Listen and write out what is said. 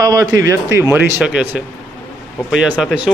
ખાવાથી વ્યક્તિ મરી શકે છે. પપૈયા સાથે શું?